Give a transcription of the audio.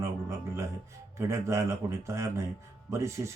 आवडू लागलेलं आहे. खेड्यात जायला कोणी तयार नाही. बरीचशी.